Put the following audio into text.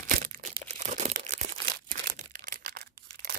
(no speech)